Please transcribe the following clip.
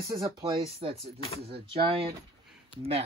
This is a place this is a giant mess.